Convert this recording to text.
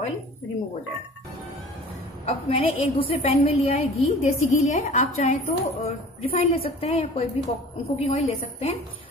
Oil remove हो जाए। अब मैंने एक दूसरे पैन में लिया है घी, देसी घी लिया है। आप चाहें तो रिफाइंड ले सकते हैं या कोई भी कुकिंग ऑयल ले सकते हैं।